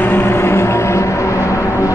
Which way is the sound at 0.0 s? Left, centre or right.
Left.